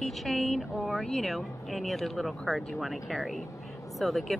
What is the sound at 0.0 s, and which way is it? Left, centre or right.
Speech, centre.